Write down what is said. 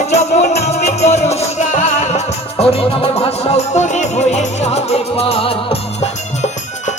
জপ নামে করো সার, হরি নামে ভাষাও তরি হয়ে যাবে পার।